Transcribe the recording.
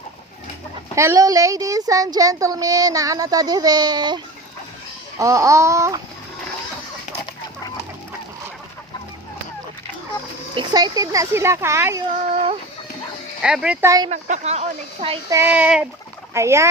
Hello, ladies and gentlemen, naa na ta dire. Oo. Excited na sila kaayo. Every time magpakaon, excited. Ayan.